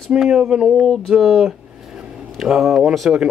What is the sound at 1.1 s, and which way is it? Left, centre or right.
Speech, centre.